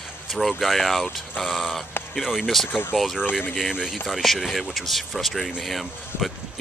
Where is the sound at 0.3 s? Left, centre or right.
Centre.